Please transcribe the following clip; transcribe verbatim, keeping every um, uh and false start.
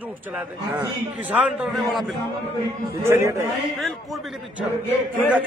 झूठ चला दे। किसान डरने वाला बिल्कुल पीछे नहीं हटेगा। बिल्कुल भी नहीं पीछे।